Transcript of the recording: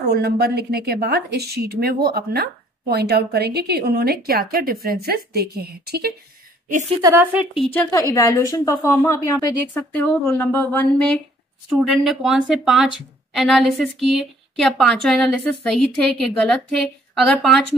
Roll number लिखने के बाद इस शीट में वो अपना पॉइंट आउट करेंगे कि उन्होंने क्या क्या डिफरेंसेस देखे हैं। ठीक है, इसी तरह से टीचर का इवैल्यूएशन परफॉर्मा आप यहाँ पे देख सकते हो। रोल नंबर 1 में स्टूडेंट ने कौन से 5 एनालिसिस किए, क्या पांचों एनालिसिस सही थे कि गलत थे, अगर 5 में